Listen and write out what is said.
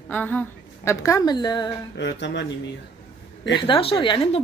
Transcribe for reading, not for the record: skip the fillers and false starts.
اها، بكام ال 800. ال 11 يعني.